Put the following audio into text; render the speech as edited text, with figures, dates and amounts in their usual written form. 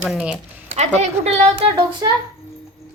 पण नाही आहे. आता हे कुठे लावता डोसा?